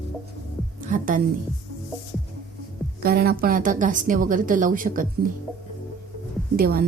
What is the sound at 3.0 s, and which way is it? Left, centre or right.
A woman's voice, right.